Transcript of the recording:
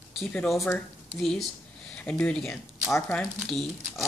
Keep it over these and do it again. R prime, D,